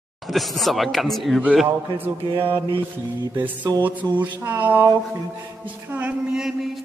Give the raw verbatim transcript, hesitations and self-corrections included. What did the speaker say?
Das ist aber ganz übel. Ich schaukel so gern, ich liebe es so zu schaukeln. Ich kann mir nicht